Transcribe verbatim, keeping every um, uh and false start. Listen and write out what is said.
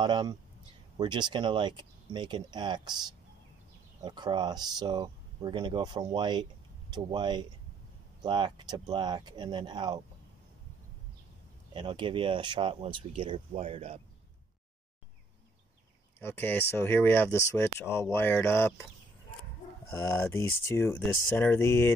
Bottom, we're just gonna like make an X across. So we're gonna go from white to white, black to black, and then out. And I'll give you a shot once we get her wired up. Okay, so here we have the switch all wired up. Uh, these two, this center lead.